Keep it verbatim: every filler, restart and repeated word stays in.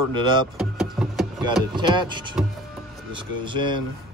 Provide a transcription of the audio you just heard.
Shortened it up, got it attached. This goes in.